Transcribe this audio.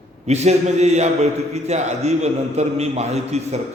विशेष म्हणजे या बैठकीच्या आधी व नंतर मी महायुती सरकार.